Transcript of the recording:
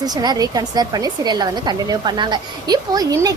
டிசிஷனை reconsider பண்ணி சீரியலில் வந்து கண்டினியூ பண்ணாங்க. இப்போ இன்னைக்கு